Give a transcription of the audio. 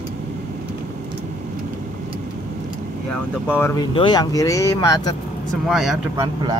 Ya, untuk power window yang kiri macet semua ya, depan belakang.